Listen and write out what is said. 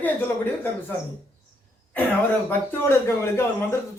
சொல்லக்கூடிய கருப்பசாமி. அவர் பக்தியோடு இருக்கிறவங்களுக்கு அவர் மந்திரத்தை.